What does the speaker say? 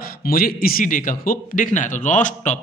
मुझे इसी डे का को देखना है। तो रॉस टॉप।